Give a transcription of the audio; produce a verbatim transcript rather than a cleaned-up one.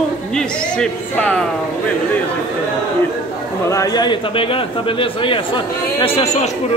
Municipal. Beleza, então, aqui. Vamos lá. E aí, tá bem, tá beleza aí? É só, essas são as